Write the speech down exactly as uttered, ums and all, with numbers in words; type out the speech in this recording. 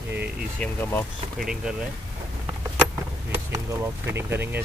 ये ई C M का box fitting कर रहे हैं। ई सी एम का बॉक्स फिटिंग करेंगे।